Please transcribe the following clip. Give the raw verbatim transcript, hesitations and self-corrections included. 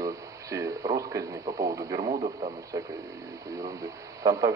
Вот все россказни по поводу бермудов там и всякой этой ерунды. Там также.